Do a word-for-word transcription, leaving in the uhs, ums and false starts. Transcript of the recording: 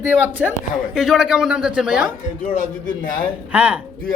দিয়ে পাচ্ছেন। হ্যাঁ ভাই। এই জোড়া কেমন দাম যাচ্ছেন ভাইয়া? এই জোড়া যদি নেয় হ্যাঁ। দুই।